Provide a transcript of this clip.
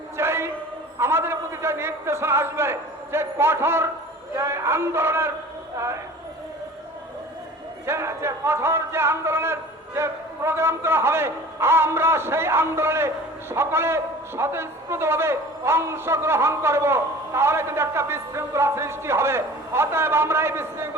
যেই আমাদের প্রতি যে নির্দেশনা আসবে, যে কঠোর যে আন্দোলনের যে কঠোর যে আন্দোলনের যে প্রোগ্রাম করা হবে, আমরা সেই আন্দোলনে সকলে স্বতঃস্ফূর্তভাবে অংশগ্রহণ করব। তাহলে কিন্তু একটা বিশৃঙ্খলা সৃষ্টি হবে। অতএব আমরা এই বিশৃঙ্খলা।